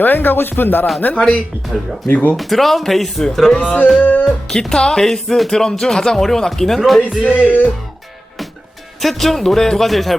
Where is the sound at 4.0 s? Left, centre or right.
Left.